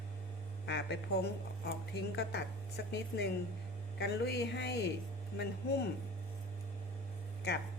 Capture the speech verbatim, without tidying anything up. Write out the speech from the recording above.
ไปพงออกทิ้งก็ตัดสักนิดนึงกันลุยให้มันหุ้ม กับ